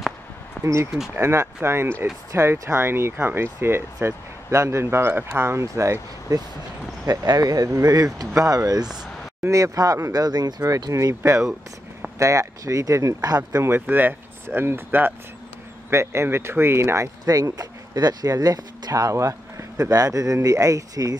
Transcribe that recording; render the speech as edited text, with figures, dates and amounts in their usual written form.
And you can, and that sign, it's so tiny you can't really see it. It says London Borough of Hounslow. This area has moved boroughs. When the apartment buildings were originally built, they actually didn't have them with lifts, and that bit in between, I think, is actually a lift tower that they added in the 80s.